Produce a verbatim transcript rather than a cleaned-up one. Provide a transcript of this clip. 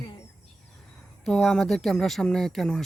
তো আমাদের ক্যামেরার সামনে কেন?